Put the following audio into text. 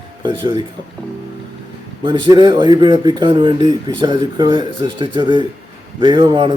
പരിശോധിക്കാം. മനുഷ്യരെ വഴിപിഴപ്പിക്കാൻ വേണ്ടി പിശാചുക്കളെ സൃഷ്ടിച്ചത് ദൈവമാണെന്ന്.